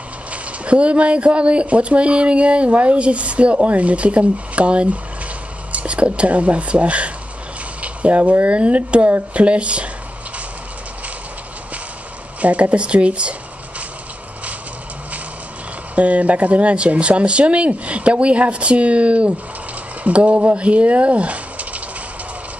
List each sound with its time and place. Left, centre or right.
0.3 s speech: right
7.8 s a sound: right
8.5 s speech: right
12.4 s speech: right
15.9 s speech: right